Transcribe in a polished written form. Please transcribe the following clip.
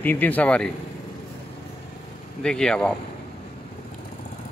तीन तीन सवारी। देखिए अब आप।